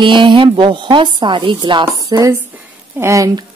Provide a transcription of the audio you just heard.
लिए हैं बहुत सारे ग्लासेस एंड।